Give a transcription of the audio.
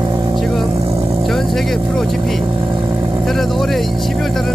지금 전 세계 프로 GP 저는 올해 12월 달에.